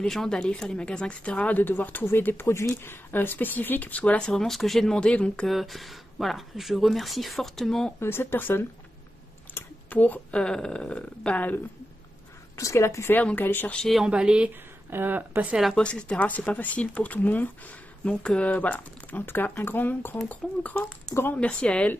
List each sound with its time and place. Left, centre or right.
0.0 s a woman's voice: centre
5.5 s speech: centre
8.0 s speech: left
12.5 s a woman's voice: left
13.2 s speech: left
13.7 s speech: centre
14.0 s speech: centre
14.9 s a woman's voice: right
15.7 s speech: centre
21.1 s speech: left
21.4 s speech: centre